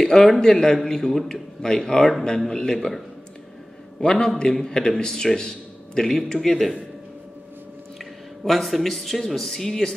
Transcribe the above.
They earned their livelihood by hard manual labor. One of them had a mistress. They lived together. Once the mistress was seriously